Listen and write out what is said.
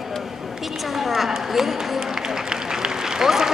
ピッチャーは上田君。大阪。